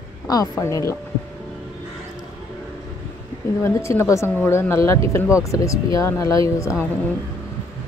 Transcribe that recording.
Of பண்ணிடலாம். இது வந்து சின்ன பசங்க கூட நல்லா டிஃபன் பாக்ஸ் ரெசிபியாக நல்லா யூஸ் ஆகும்.